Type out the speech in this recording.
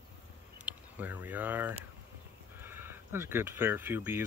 There we are. There's a good fair few bees.